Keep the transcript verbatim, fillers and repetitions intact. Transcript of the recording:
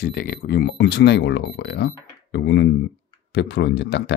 되겠고, 이거 뭐 엄청나게 올라오고요. 요거는 백 퍼센트 이제 딱 다.